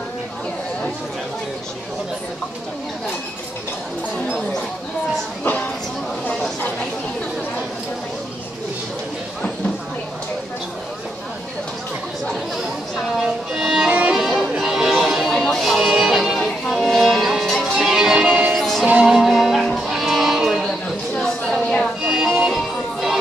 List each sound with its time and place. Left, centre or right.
5.4 s music: left
13.2 s music: centre
14.1 s music: centre
18.9 s music: centre
21.1 s a sound: centre
22.0 s music: centre